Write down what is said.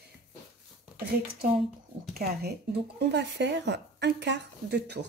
Rectangle ou carré. Donc on va faire un quart de tour.